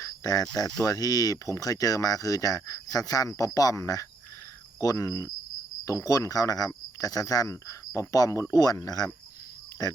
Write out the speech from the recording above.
แต่ตัวที่ผมเคยเจอมาคือจะสั้นๆ ป้อมๆนะ ก้น ตรงก้นเขานะครับ จะสั้นๆ ป้อมๆอ้วนๆนะครับ แต่